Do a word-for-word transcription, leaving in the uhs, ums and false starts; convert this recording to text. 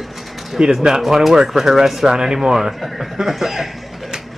He does not want to work for her restaurant anymore.